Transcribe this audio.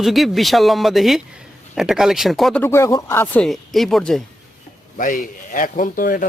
উপযোগী বিশাল লম্বা দেহি একটা কালেকশন। কতটুকু এখন আছে এই পর্যায়ে? ভাই এখন তো এটা